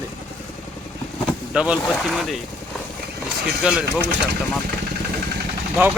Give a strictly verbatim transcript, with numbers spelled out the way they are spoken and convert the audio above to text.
Double पत्तीमध्ये biscuit colour आहे, बघू शकता माल. भाव.